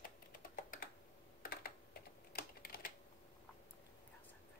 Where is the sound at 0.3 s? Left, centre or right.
Left.